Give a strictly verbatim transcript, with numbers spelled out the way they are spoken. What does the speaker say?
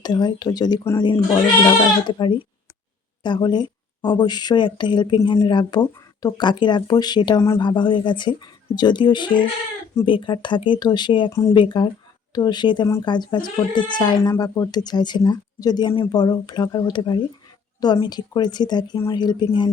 হয়। তো যদি কোনো দিন বড় ব্লগার হতে পারি, তাহলে অবশ্যই একটা হেল্পিং হ্যান্ড রাখবো। তো কাকে রাখবো সেটাও আমার ভাবা হয়ে গেছে। যদিও সে বেকার থাকে, তো সে এখন বেকার, তো সে তেমন কাজ বাজ করতে চায় না বা করতে চাইছে না। যদি আমি বড় ভ্লগার হতে পারি, তো আমি ঠিক করেছি তাকে আমার হেল্পিং হ্যান্ড।